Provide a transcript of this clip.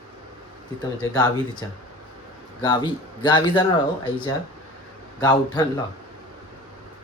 तिथं म्हणजे गावी, तिच्या गावी गावी जाणार आहो, आईच्या गावठाणला.